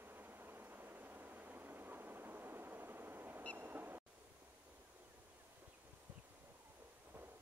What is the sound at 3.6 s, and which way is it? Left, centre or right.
Train, right.